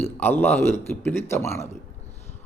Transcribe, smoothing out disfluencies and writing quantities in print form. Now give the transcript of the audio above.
அல்லாஹ்விற்கு பிடித்தமானது.